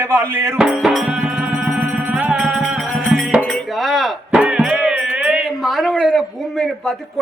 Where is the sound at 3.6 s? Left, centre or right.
Centre.